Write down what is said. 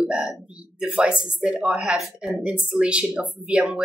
The devices that have an installation of VMware.